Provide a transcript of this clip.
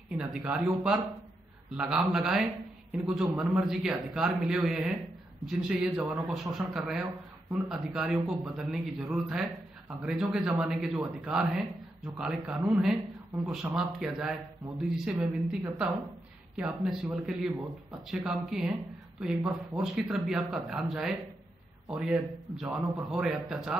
इन अधिकारियों पर लगाम लगाएं। इनको जो मनमर्जी के अधिकार मिले हुए हैं, जिनसे ये जवानों को शोषण कर रहे हैं, उन अधिकारियों को बदलने की जरूरत है। अंग्रेजों के ज़माने के जो अधिकार हैं, जो काले कानून हैं, उनको समाप्त किया जाए। मोदी जी से मैं विनती करता हूं कि आपने सिविल के लिए बहुत अच्छे काम किए हैं, तो एक बार फोर्स की तरफ भी आपका ध्यान जाए और ये जवानों पर हो रहे अत्याचार।